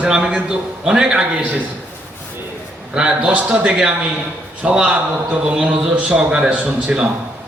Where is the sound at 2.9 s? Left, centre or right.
Centre.